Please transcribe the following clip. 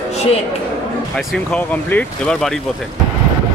Shake. Ice cream খাওয়া complete, এবার বাড়ির পথে।